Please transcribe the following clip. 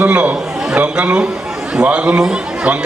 డొంకలు, వాగులు, వంక.